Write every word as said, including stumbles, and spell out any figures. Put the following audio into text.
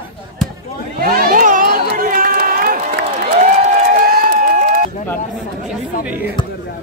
बहुत बढ़िया।